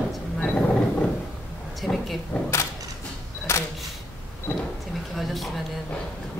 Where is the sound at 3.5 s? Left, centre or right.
Left.